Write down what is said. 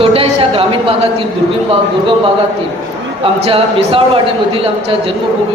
छोट्याशा ग्रामीण भागातील, दुर्गम भागातील आमच्या मिसाळवाडीमधील आमच्या जन्मभूमी.